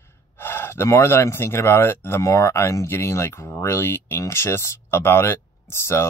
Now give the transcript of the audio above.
The more that I'm thinking about it, the more I'm getting like really anxious about it. So.